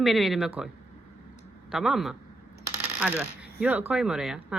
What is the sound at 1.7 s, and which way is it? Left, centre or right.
Speech, centre.